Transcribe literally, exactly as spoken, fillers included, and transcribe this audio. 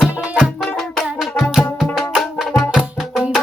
অন্ধকার কবর।